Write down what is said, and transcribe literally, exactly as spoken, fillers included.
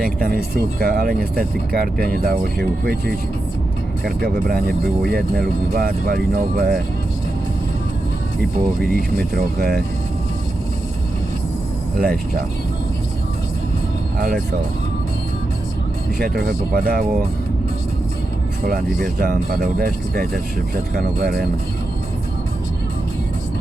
Piękna miejscówka, ale niestety karpia nie dało się uchwycić. Karpiowe branie było jedne lub dwa, dwa linowe i połowiliśmy trochę leszcza. Ale co? Dzisiaj trochę popadało. Z Holandii wjeżdżałem, padał deszcz, tutaj też przed Hanowerem.